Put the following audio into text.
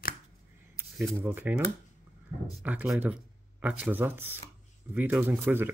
Hidden Volcano, Acolyte of Aclazotz, Vito's Inquisitor.